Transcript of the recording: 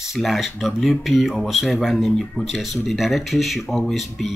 slash WP or whatsoever name you put here. So the directory should always be